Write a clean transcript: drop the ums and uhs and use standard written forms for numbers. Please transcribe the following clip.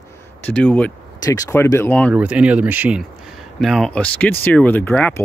to do what takes quite a bit longer with any other machine. Now, a skid steer with a grapple